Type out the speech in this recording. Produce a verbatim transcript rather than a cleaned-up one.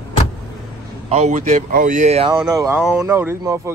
Oh, with that, oh yeah, I don't know. I don't know. This motherfucker.